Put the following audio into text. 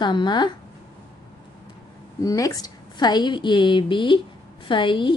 Next 5ab, 5.